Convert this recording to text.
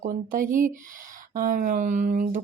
कोणताही.